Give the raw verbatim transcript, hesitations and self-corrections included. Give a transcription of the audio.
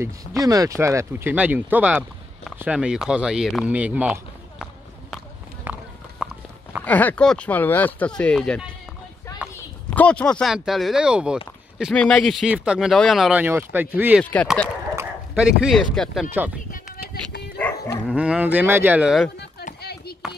Egy gyümölcslevet, úgyhogy megyünk tovább, és reméljük, hazaérünk még ma. Kocsmaló, ezt a szégyen. Kocsma szentelő, de jó volt. És még meg is hívtak, mert de olyan aranyos, pedig hülyéskedtem, pedig hülyéskedtem csak. Azért megy elől.